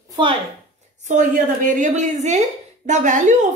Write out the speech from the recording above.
5. So here the variable is a, the value of